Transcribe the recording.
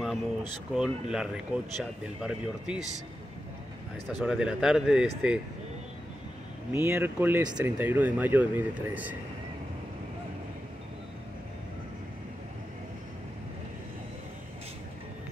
Vamos con la recocha del Barbie Ortiz a estas horas de la tarde de este miércoles 31 de mayo de 2023.